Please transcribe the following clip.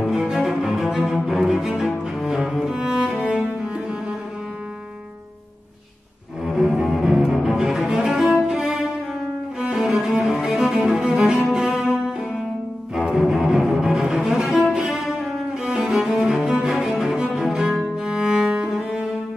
(no speech)